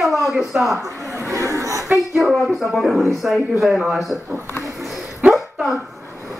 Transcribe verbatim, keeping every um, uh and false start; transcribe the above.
On loogista! Kaikki on loogista Pokemonissa, ei kyseenalaistettu. Mutta